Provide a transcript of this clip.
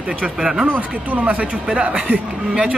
Te he hecho esperar. No, no, es que tú no me has hecho esperar. Me ha hecho